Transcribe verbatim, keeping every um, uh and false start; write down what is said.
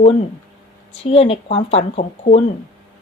คุณ เชื่อในความฝันของคุณ